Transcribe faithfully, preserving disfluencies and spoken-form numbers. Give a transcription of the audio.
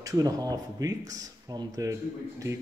Two and a half weeks from the.